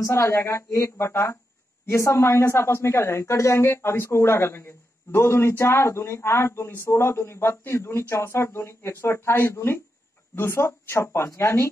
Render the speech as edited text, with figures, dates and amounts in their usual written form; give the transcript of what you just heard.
Answer आ जाएगा 1 बटा, ये सब माइनस आपस में क्या हो जाएंगे, कट जाएंगे। अब इसको उड़ा कर लेंगे, 2 दूनी 4 दूनी 8 दूनी 16 दूनी 32 दूनी 64 दूनी 128 दूनी 256, यानी।